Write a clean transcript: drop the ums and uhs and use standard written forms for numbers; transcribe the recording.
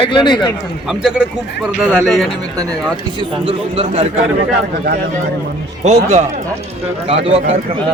ऐकलं नाही का? आमच्याकडे खूप स्पर्धा झाल्या या निमित्ताने, अतिशय सुंदर सुंदर कार्यक्रम. हो का? गादवा कारखाना.